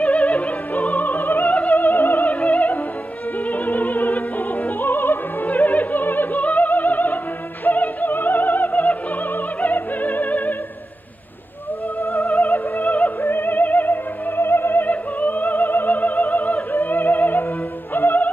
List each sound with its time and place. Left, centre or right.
0.0 s opera: left
1.6 s music: left
3.3 s opera: left
12.2 s music: left